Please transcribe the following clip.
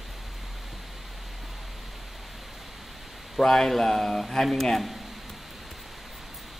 Price là 20.000.